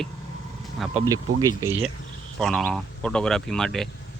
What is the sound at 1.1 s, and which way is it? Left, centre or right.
Speech, centre.